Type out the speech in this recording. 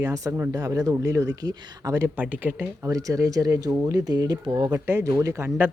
പ്രയാസങ്ങളുണ്ട്. അവരത് ഉള്ളിലൊതുക്കി അവർ പഠിക്കട്ടെ, അവർ ചെറിയ ചെറിയ ജോലി തേടി പോകട്ടെ, ജോലി.